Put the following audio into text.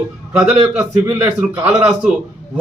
ప్రజల యొక్క civil rights ను కాలరాస్తూ.